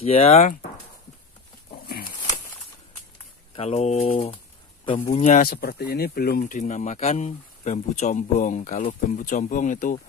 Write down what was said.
Ya, kalau bambunya seperti ini belum dinamakan bambu combong. Kalau bambu combong itu